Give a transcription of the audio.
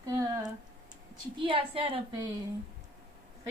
Cã citii asearã pe